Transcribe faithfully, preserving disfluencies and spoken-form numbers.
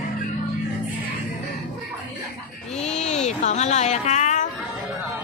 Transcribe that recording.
นี่ของอร่อยนะคะ